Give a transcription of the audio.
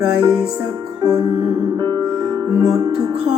ครสักคน หมดทุกข้อ